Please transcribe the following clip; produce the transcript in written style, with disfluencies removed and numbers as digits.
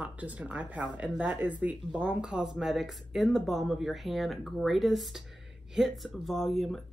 Not just an eye palette, and that is the Balm Cosmetics In the Balm of Your Hand Greatest Hits Volume.